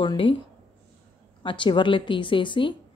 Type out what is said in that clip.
ఆ చివర్లు తీసేసి.